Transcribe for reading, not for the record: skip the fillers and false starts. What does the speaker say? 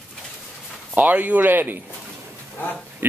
Are you ready? Huh?